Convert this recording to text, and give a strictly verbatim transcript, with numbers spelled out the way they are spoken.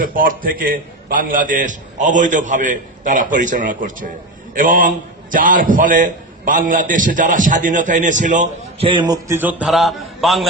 পর থেকে বাংলাদেশ অবৈধভাবে তারা পরিচালনা করছে এবং যার ফলে বাংলাদেশে যারা স্বাধীনতা এনেছিল সেই মুক্তিযোদ্ধারা বাংলা।